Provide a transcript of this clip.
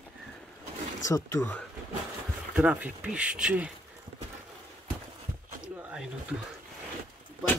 Co tu trafię piszczy. Aj, no tu.